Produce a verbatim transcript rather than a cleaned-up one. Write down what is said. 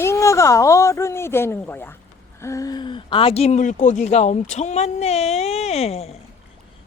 잉어가 어른이 되는 거야. 아기 물고기가 엄청 많네.